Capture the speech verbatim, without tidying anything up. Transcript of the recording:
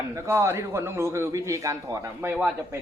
แล้วก็ที่ทุกคนต้องรู้คือวิธีการถอดอ่ะไม่ว่าจะเป็น